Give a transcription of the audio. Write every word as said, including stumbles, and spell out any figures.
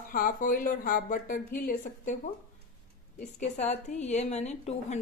Half oil और half butter भी ले सकते हो। इसके साथ ही ये मैंने दो सौ।